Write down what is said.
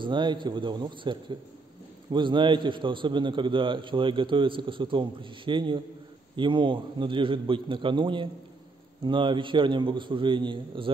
Знаете, вы давно в церкви. Вы знаете, что особенно когда человек готовится к святому причащению, ему надлежит быть накануне на вечернем богослужении.